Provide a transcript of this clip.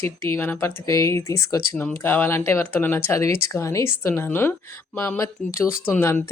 చిట్టి వనపర్తికి పోయి తీసుకొచ్చినాం. కావాలంటే ఎవరితోనైనా చదివించుకో అని ఇస్తున్నాను. మా అమ్మ చూస్తుంది అంతే.